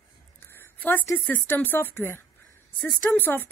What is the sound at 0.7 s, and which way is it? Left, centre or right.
A woman's voice, left.